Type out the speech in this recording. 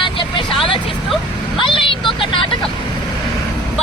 అని చెప్పేసి ఆలోచిస్తూ మళ్ళీ ఇంకొక నాటకం.